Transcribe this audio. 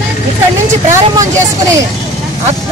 ఇక్కడి నుంచి ప్రారంభం చేసుకుని.